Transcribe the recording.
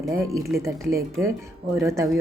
ഇഡ്ഡലി തട്ടിലേക്ക് ഓരോ തവി.